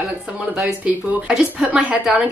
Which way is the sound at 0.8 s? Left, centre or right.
Right.